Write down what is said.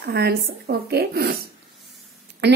answer. Okay.